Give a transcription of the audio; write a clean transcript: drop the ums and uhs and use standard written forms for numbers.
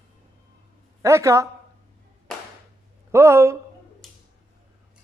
Eka. Ho ho.